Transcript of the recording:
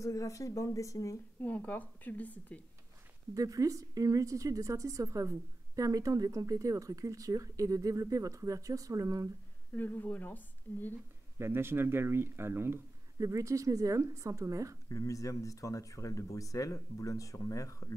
Photographie, bande dessinée. Ou encore publicité. De plus, une multitude de sorties s'offre à vous, permettant de compléter votre culture et de développer votre ouverture sur le monde. Le Louvre-Lens, Lille, La National Gallery à Londres, le British Museum, Saint-Omer, le Muséum d'histoire naturelle de Bruxelles, Boulogne-sur-Mer,